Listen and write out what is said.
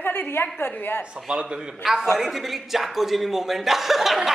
ખાલી રિએક્ટ કર્યું યાર. સવાલ જ નથી ને. આ ફરીથી પેલી ચાકો જેવી મોમેન્ટ.